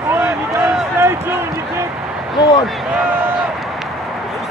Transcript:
You gotta stay, Julian, you can't. Go on.